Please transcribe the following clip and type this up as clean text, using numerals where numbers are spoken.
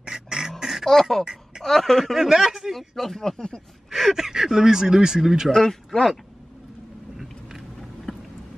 Oh, it's nasty. Let me see. Let me see. Let me try. It's stuck.